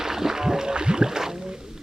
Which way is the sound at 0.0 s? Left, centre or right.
Centre.